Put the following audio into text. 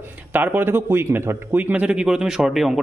তারপরে দেখো quick method. Quick মেথডে কী করে তুমি শর্টে অঙ্ক।